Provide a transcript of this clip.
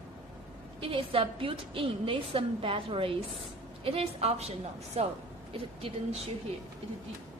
It is a built-in lithium batteries. It is optional, so it didn't show here. It